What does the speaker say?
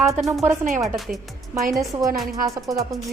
हा तर नंबरच नाही वाटत ते -1 आणि हा सपोज आपण.